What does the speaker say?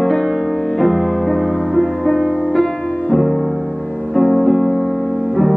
(no speech)